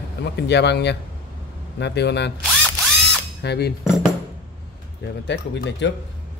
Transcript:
Made in Japan nha, National, hai pin. Giờ mình test con pin này trước.